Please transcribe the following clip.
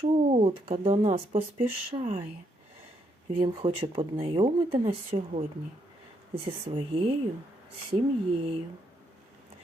Шутка до нас поспішає. Він хоче познайомити нас сьогодні зі своєю сім'єю.